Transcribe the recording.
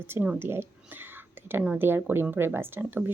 হচ্ছে নদিয়ায়। তো এটা নদিয়ার করিমপুরের বাস স্ট্যান্ড। তো।